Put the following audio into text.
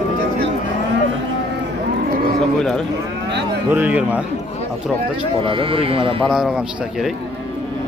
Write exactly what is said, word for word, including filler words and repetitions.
Do'stlar, bo'ylari bir yigirma atrofida chiqib qoladi. Bir yigirmadan balandroq ham chiqsa kerak.